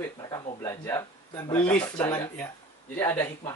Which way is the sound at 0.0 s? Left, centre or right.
Centre.